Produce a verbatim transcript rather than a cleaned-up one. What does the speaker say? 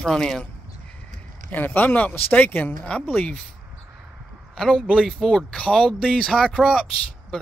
Front end. And if I'm not mistaken, I believe, I don't believe Ford called these Hycrops, but